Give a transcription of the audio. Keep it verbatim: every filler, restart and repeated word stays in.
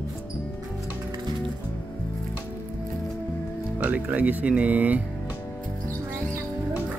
Balik lagi sini.